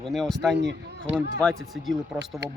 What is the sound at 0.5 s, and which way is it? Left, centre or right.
Speech, right.